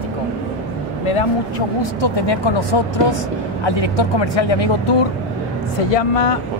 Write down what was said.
Me da mucho gusto tener con nosotros al director comercial de Amigo Tour. Se llama